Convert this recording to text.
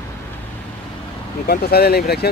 ¿En cuánto sale la infracción?